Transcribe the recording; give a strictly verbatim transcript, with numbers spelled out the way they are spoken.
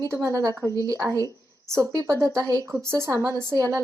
मी तुम्हाला दाखवलेली आहे. सोपी पद्धत आहे, खूपसं सामान असं याला.